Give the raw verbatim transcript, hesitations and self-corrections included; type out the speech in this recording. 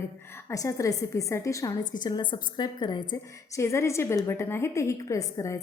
अशाच रेसिपीसाठी श्रावणीज किचनला सबस्क्राईब करायचे, शेजारी जे बेल बटन आहे तेही प्रेस करायचे.